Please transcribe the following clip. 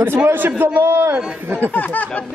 Let's worship the Lord.